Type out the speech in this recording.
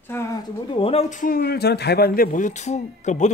자, 모드 1하고 2를 저는 다 해봤는데 모드 2, 그러니까 모드.